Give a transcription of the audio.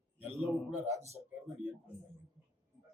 ಎಲ್ಲವೂ ಕೂಡ ರಾಜ್ಯ ಸರ್ಕಾರದ ನಿಯಂತ್ರಣದಲ್ಲಿದೆ.